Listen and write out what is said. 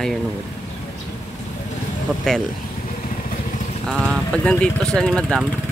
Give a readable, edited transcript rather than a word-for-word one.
Ironwood Hotel. Pag nandito sila ni Madam,